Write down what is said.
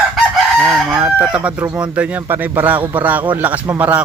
Yan, mga tatamad rumonda niyan, panay barako-barako, ang lakas mamarako.